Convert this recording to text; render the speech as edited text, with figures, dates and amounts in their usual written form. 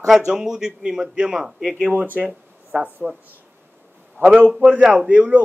આખા જંબુદ્વીપની મધ્યમાં એ કેવો છે? શાશ્વત. હવે ઉપર જાઓ, દેવલોક.